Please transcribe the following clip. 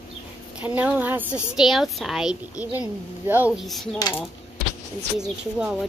Canelo has to stay outside, even though he's small, since he's a Chihuahua.